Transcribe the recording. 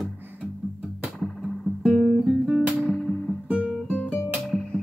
(no speech)